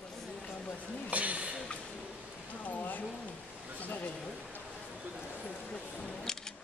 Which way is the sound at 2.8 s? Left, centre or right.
Left.